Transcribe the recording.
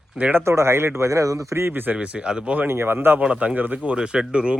இந்த இடத்தோட ஹைலைட் பார்த்தீங்கன்னா இது வந்து free B service. அது போக நீங்கள் வந்தால் போன தங்குறதுக்கு ஒரு ஷெட்டு ரூம்.